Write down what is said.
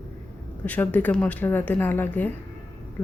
তো সব দিকে মশলা যাতে না লাগে।